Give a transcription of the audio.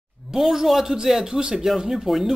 Bonjour à toutes et à tous et bienvenue pour une nouvelle